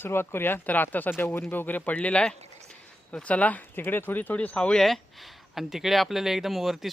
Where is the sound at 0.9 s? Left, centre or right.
Left.